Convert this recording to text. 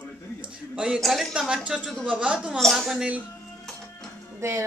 Oye, ¿cuál está más chocho, tu papá o tu mamá con él? De